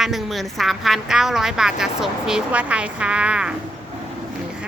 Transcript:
13,900 บาทจะส่งฟรีทั่วไทยค่ะ นี่ค่ะ